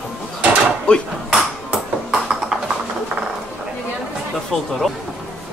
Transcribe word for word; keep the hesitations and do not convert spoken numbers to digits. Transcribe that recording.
Oei. Dat valt erop.